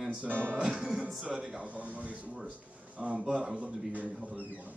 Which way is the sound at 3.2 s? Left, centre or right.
Right.